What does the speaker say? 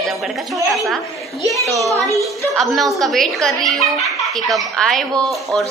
अजबगढ़ का छोटा सा। तो अब मैं उसका वेट कर रही हूँ कि कब आए वो और।